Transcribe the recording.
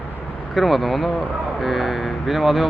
Kırmadım onu. Benim aday